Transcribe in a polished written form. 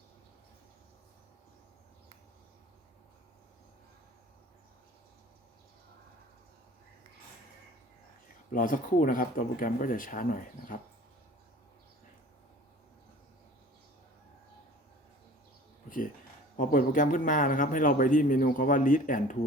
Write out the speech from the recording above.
รอสักครู่นะครับ ตัวโปรแกรมก็จะช้าหน่อยนะครับ โอเค พอเปิดโปรแกรมขึ้นมานะครับ ให้เราไปที่เมนูคำว่า Read and to